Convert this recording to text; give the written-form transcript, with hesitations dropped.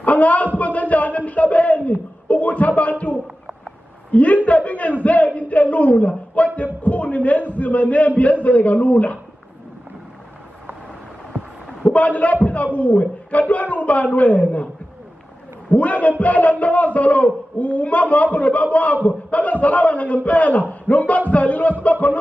Angazi kwenzenjani emhlabeni ukuthi abantu yindaba ingenzeki into elula, kodwa ebukhuni nenzima nembi yenzeka lula. Ubani laphila kuwe? Kanti wena ubani wena? Uye ngempela lowazalwa umama wakho nobaba wakho babezala wena ngempela, noma bakuzalile bakhona.